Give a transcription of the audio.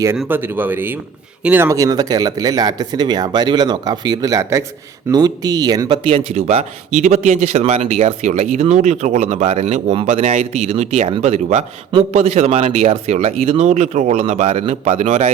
80 രൂപ വരെയും. ഇനി നമുക്ക് ഇന്നത്തെ കേരളത്തിലെ ലാറ്റക്സിന്റെ വ്യാപാരി വില നോക്കാം. ഫീൽഡ് ലാറ്റക്സ് 185 രൂപ. 25% DRC ഉള്ള 200 ലിറ്റർ കൊള്ളുന്ന ബാരലിന് 9,250 രൂപ. 30% DRC ഉള്ള 200 ലിറ്റർ കൊള്ളുന്ന ബാരലിന് 11.